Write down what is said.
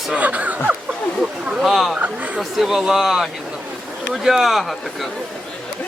Гарна, красива, лагідна, трудяга така.